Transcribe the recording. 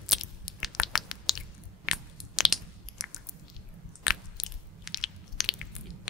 (no speech)